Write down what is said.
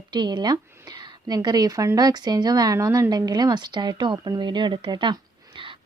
ചെയ്യില്ല. നിങ്ങൾക്ക് റീഫണ്ടോ എക്സ്ചേഞ്ചോ വേണമെന്നുണ്ടെങ്കിൽ മസ്റ്റായിട്ട് ഓപ്പൺ വീഡിയോ എടുക്കുക കേട്ടോ.